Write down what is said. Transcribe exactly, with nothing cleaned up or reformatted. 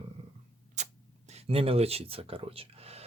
Не мелочиться, коротше.